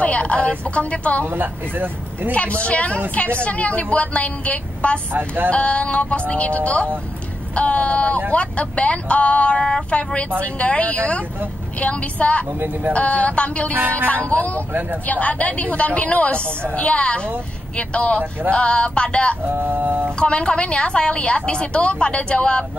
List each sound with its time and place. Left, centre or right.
0.0 s a woman's voice: left
1.2 s speech: right
2.3 s a woman's voice: left
5.1 s a sound: right
5.5 s a woman's voice: left
12.5 s speech: right
12.9 s a woman's voice: left
13.7 s a sound: right
14.1 s a woman's voice: left
14.7 s speech: right
15.0 s a woman's voice: left
19.4 s a sound: right
20.2 s a woman's voice: left